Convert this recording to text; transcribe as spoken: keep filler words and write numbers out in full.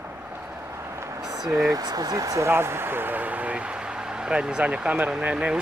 Se ekspozicija razlikuje, ovaj, prednja i zadnja kamera, ne, ne.